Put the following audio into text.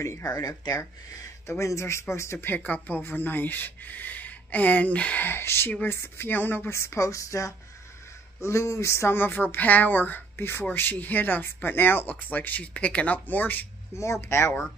Pretty hard out there. The winds are supposed to pick up overnight. And Fiona was supposed to lose some of her power before she hit us, but now it looks like she's picking up more power.